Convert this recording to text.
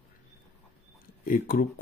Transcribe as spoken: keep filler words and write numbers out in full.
एकरूप.